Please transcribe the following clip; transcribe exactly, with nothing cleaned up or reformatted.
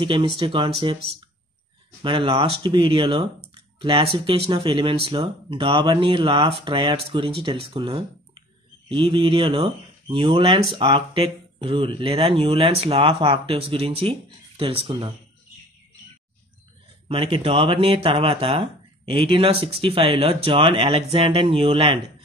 Chemistry concepts. మన last వీడియోలో classification of ఎలిమెంట్స్లో డోబరైనర్ law of triads గురించి తెలుసుకున్నాం. ఈ వీడియోలో Newlands octet rule లేదా Newlands law of octaves గురించి తెలుసుకుందాం. మనకి డోబరైనర్ తర్వాత ఎయిటీన్ సిక్స్టీ ఫైవ్లో జాన్ అలెగ్జాండర్ న్యూలాండ్.